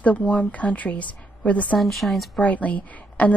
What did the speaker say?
The warm countries where the sun shines brightly and the